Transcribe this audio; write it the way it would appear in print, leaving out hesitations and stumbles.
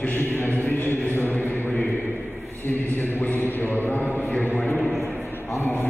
Утешительная встреча весовой категории 78 килограмм Ермолюк Ануфриев.